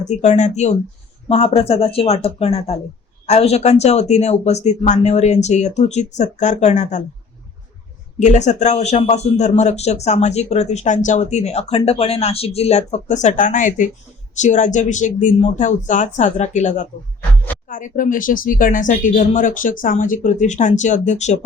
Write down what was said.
आरती करण्यात येऊन महाप्रसादाचे वाटप करण्यात आले. आयोजकांच्या वतीने उपस्थित मान्यवर यांचे यथोचित सत्कार करण्यात आला. गेल्या 17 वर्षांपासून धर्मरक्षक सामाजिक प्रतिष्ठानच्या वतीने अखंडपणे नाशिक जिल्ह्यात फक्त सटाणा येथे शिवराज्याभिषेक दिन मोठ्या उत्साहात साजरा केला जातो. कार्यक्रम यशस्वी करण्यासाठी धर्मरक्षक सामाजिक प्रतिष्ठानचे अध्यक्ष.